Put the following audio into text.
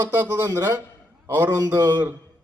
ಗೊತ್ತಾಗ್ತದಂದ್ರೆ ಅವರೊಂದು.